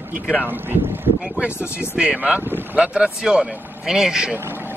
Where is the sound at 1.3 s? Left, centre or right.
Centre.